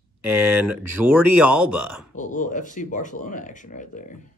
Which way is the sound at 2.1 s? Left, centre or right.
Left.